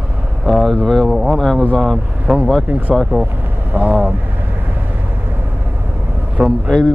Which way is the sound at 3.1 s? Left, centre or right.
Right.